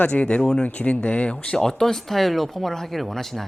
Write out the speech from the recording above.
까지 내려오는 길인데 혹시 어떤 스타일로 퍼머를 하기를 원하시나요?